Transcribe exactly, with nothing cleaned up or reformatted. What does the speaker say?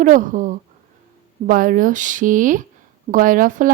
গ্রহ। বয়রস্যি গয়রফলা।